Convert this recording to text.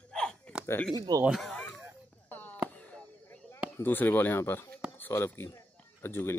पहली बॉल, दूसरी बॉल यहाँ पर सौरभ की अज्जू के लिए।